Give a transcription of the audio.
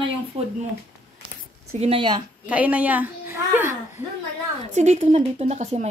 Na yung food mo. Sige na ya. Kain na ya. Ah, doon na lang. Si dito na kasi may